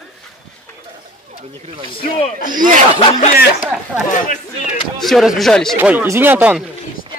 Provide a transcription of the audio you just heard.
Все, разбежались. Ой, извини, Антон.